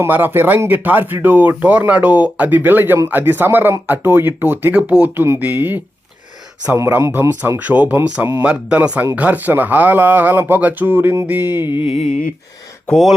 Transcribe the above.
మర ఫిరంగి torpedo tornado అది విలయం అది సమరం అటో ఇటో తెగిపోతుంది. సంరంభం సంక్షోభం సమ్మర్దన సంఘర్షణ హాలాహలం పొగచూరింది. కోల.